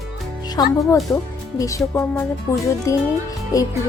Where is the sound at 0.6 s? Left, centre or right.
Centre.